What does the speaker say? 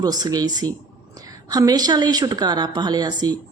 رس گئی سی۔ ہمیشہ لئی چھٹکارا پا لیا سی۔